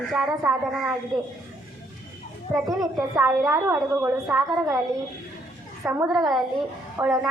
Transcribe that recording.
ಸಂಚಾರ ಸಾಧನವಾಗಿದೆ. ಪ್ರತಿನಿತ್ಯ ಸಾವಿರಾರು ಹಡಗುಗಳು ಸಾಗರಗಳಲ್ಲಿ, ಸಮುದ್ರಗಳಲ್ಲಿ.